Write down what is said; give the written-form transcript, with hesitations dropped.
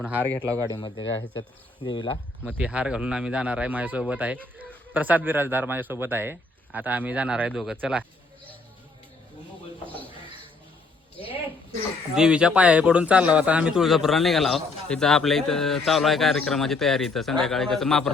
हार घेतला गाडीमध्ये का ह्याच्यात देवीला, मग ती हार घालून आम्ही जाणार आहे. माझ्यासोबत आहे प्रसाद बिराजदार, माझ्यासोबत आहे. आता आम्ही जाणार आहे दोघं. चला, देवीच्या पाया पडून चाललो. आता आम्ही तुळजापूरला निघालो. इथं आपल्या इथं चालू आहे कार्यक्रमाची तयारी. इथं संध्याकाळी कसं महाप्रसाद.